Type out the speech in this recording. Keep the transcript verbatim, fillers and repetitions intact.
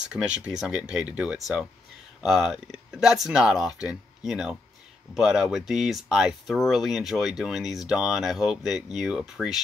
It's a commission piece. I'm getting paid to do it. So uh, that's not often, you know. But uh, with these, I thoroughly enjoy doing these, Don. I hope that you appreciate.